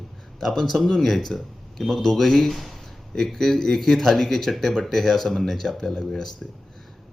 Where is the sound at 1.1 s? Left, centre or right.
Centre.